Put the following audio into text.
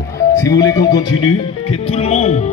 Si vous voulez qu'on continue, que tout le monde.